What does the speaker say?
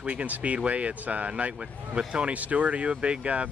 Ohsweken Speedway. It's a night with Tony Stewart. Are you a big